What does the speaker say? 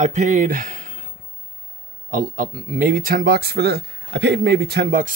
I paid maybe 10 bucks for this. I paid maybe 10 bucks.